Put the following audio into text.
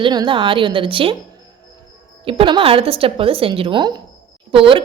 வந்து ஆறி வந்துடுச்சு. இப்போ நம்ம அடுத்த ஸ்டெப் வந்து செஞ்சுருவோம். இப்போ ஒரு